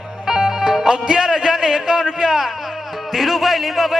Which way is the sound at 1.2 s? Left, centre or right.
Centre.